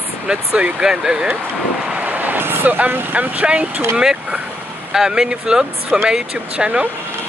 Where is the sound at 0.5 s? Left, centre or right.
Centre.